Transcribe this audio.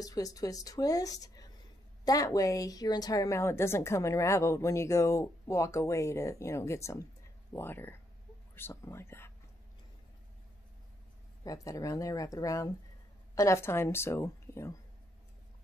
Twist, twist, twist. That way your entire mallet doesn't come unraveled when you go walk away to, you know, get some water or something like that. Wrap that around there, wrap it around enough time so, you know,